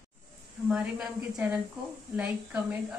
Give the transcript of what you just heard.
हमारे मैम के चैनल को लाइक, कमेंट।